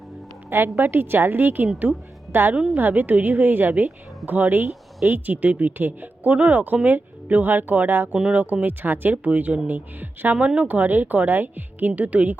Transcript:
এক বাটি চাল দিয়ে কিন্তু দারুণভাবে তৈরি হয়ে যাবে ঘরেই এই চিতই পিঠে। কোনো রকমের লোহার কড়া, কোনো রকমের ছাঁচের প্রয়োজন নেই। সামান্য ঘরের কড়ায় কিন্তু তৈরি।